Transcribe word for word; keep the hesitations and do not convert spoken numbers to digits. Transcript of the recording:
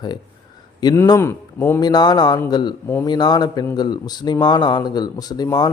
இன்னும் மோமினான ஆண்கள், மோமினான பெண்கள், முஸ்லிமான ஆண்கள், முஸ்லிமான.